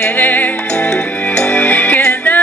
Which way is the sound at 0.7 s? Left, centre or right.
Centre.